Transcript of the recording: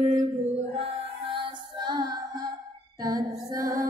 भूर्भुवः स्वः। तत्सवितुर्वरेण्यं।